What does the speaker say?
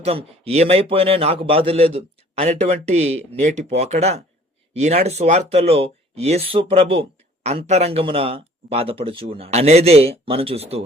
ఏమైపోయినా నాకు బాధ లేదు అనేటువంటి నేటి పోకడ ఈనాటి సువార్తలో యేసు ప్రభు అంతరంగమున బాధపడుచు ఉన్నాడు అనేదే మనం చూస్తూ.